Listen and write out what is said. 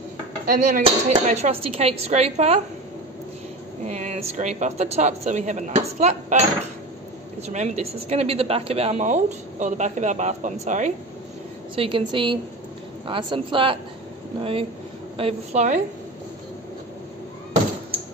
And then I'm going to take my trusty cake scraper and scrape off the top so we have a nice flat back. Because remember, this is going to be the back of our mold, or the back of our bath bomb, sorry. So you can see, nice and flat, no overflow.